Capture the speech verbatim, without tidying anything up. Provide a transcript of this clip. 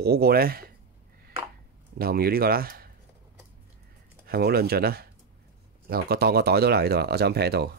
嗰個咧，嗱，唔要呢個啦，係咪好論盡啊？嗱，個當個袋都嚟呢度啦，我就咁劈喺度。